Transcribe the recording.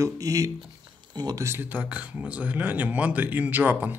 И вот если так мы заглянем, Made in Japan.